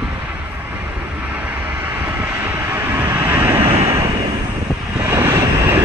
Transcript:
(no speech)